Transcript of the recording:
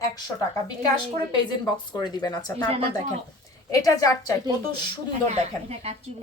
100 টাকা। বিকাশ করে page box করে দিবেন। আচ্ছা, তারপর দেখেন, এটা যার চাই, কত সুন্দর দেখেন।